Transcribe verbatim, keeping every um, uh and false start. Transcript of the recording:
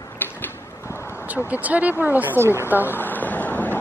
저기 cherry blossom 있다.